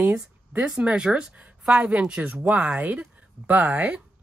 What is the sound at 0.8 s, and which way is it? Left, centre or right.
Speech, right.